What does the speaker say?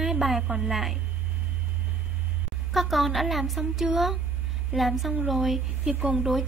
Hai bài còn lại. Các con đã làm xong chưa? Làm xong rồi thì cùng đối.